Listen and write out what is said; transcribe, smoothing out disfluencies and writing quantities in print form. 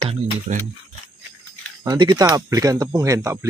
Ini, friend. Nanti kita belikan tepung, Hen, tak beli.